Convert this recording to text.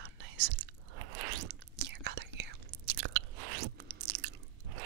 Nice. Your other ear.